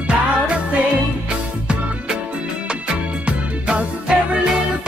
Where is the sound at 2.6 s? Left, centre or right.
Centre.